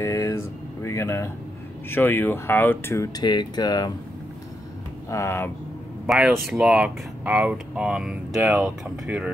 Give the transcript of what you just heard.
Is we're gonna show you how to take BIOS lock out on Dell computer.